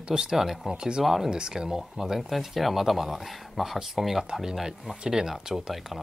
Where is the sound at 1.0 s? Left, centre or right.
Centre.